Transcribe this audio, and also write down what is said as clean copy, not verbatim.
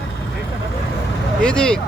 ఇది.